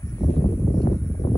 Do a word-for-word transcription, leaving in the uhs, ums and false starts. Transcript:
(no speech)